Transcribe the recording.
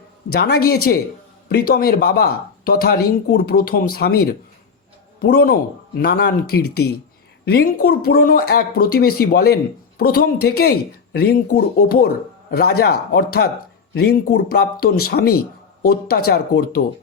জানা গিয়েছে প্রীতমের বাবা তথা রিঙ্কুর প্রথম স্বামীর পুরনো নানান কীর্তি। রিঙ্কুর পুরনো এক প্রতিবেশী বলেন, প্রথম থেকেই রিঙ্কুর ওপর রাজা অর্থাৎ রিঙ্কুর প্রাক্তন স্বামী অত্যাচার করত।